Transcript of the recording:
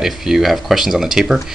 If you have questions on the taper.